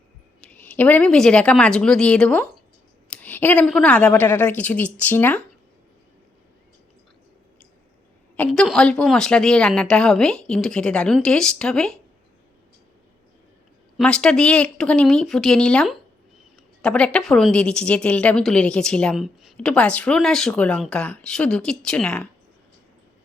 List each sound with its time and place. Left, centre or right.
0.4 s a woman's voice: centre
8.4 s a woman's voice: centre
13.9 s a woman's voice: centre